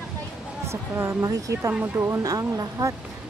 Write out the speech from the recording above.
Saka makikita mo doon ang lahat.